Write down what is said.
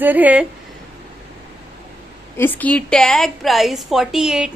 है। इसकी tag price 48।